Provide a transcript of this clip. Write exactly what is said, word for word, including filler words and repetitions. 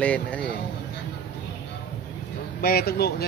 Lên nữa thì be tốc độ nha.